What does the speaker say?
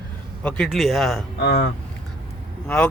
ఒక ఇడ్లీయా? ఆ.